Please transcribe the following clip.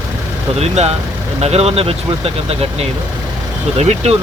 So ಅದರಿಂದ ನಗರವನ್ನೇ ಬೆಚ್ಚಿ ಬೀಳಿಸ್ತಕ್ಕಂಥ ಘಟನೆ ಇದು. ಸೊ ದಯವಿಟ್ಟು.